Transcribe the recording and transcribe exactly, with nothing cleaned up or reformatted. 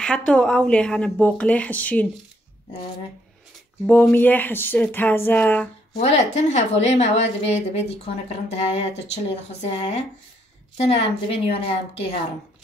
حتی اولی هنه بوقله حشین. آره. بومیه حش تازه. ولا تنها فولي ما واد بي دبي دي كونك رند هاي تشلي دخوزي هاي تنا ام دبين يونا ام كي هارم.